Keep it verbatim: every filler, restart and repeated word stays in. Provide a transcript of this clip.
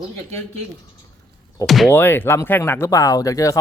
ผมอยากเจอจริง โอ้โหยลำแข้งหนักหรือเปล่าอยากเจอเขา